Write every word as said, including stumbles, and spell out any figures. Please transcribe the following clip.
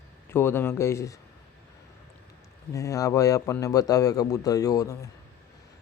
જુઓ તમે ગાઈસ, ને આ ભાઈ આપણને બતાવે કબૂતર, જુઓ તમે.